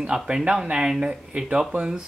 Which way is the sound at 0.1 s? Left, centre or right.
Centre.